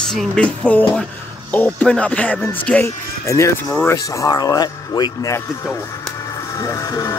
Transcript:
Seen before. Open up heaven's gate, and there's Marissa Harlett waiting at the door.